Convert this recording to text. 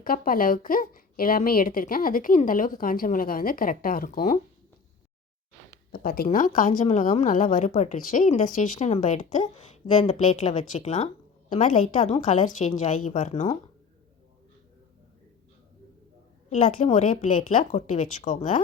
Cup அளவுக்கு எல்லாமே எடுத்திருக்கேன். அதுக்கு இந்த அளவுக்கு காஞ்ச மிளகாய் வந்து கரெக்டாக இருக்கும். இப்போ பார்த்திங்கன்னா காஞ்ச மிளகாவும் நல்லா வறுபட்டுருச்சு. இந்த ஸ்டேஜில் நம்ம எடுத்து இதை இந்த பிளேட்டில் வச்சுக்கலாம். இந்த மாதிரி லைட்டாக அதுவும் கலர் சேஞ்ச் ஆகி வரணும். எல்லாத்துலேயும் ஒரே பிளேட்டில் கொட்டி வச்சுக்கோங்க.